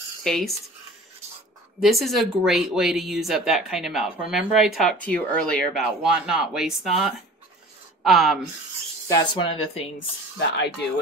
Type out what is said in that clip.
taste. This is a great way to use up that kind of milk. Remember I talked to you earlier about want not, waste not? That's one of the things that I do.